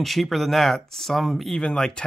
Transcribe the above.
Cheaper than that, some even like